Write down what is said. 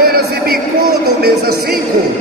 E Bicudo, mesa 5.